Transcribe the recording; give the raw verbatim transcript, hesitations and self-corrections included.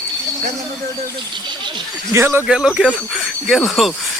গেল গেল গেল গেল।